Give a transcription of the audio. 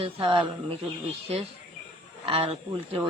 সওয়াল মিটুল বিশ্বাস আর কুলটে।